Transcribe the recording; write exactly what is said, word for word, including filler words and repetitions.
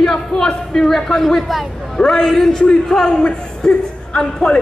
A force to be reckoned with, riding through the town with spit and polish.